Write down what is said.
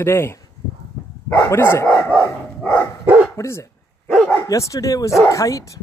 Today. What is it? What is it? Yesterday it was a kite.